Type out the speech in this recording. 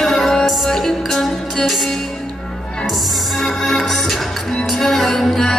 What you gonna do? 'Cause I can tell you now.